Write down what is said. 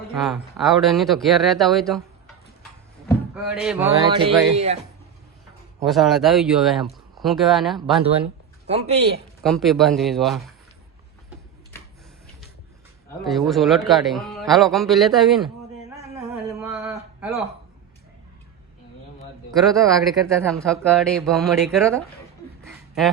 હા, આવડે નહીં તો ઘેર રહેતા હોય તો. કડી. હવે અહીંથી ભાઈ હોસાળા આવી ગયો. હવે એમ શું કહેવાય ને, બાંધવાની? કંપી. કંપી બાંધવી તો હા, પછી ઊંચું લટકાડી. હાલો, કંપી લેતા આવી ને. હાલો. કરો તો આગળ કરતા હતા આમ સકડી ભમડી કરો તો. હે.